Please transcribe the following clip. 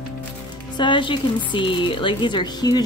So as you can see, like, these are huge